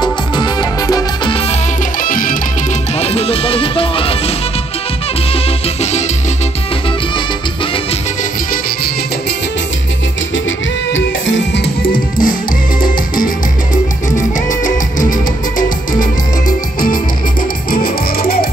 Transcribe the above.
Parejitos, parejitos.